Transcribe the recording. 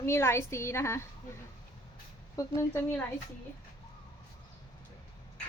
มีหลายสีนะคะ ปึกหนึ่งจะมีหลายสี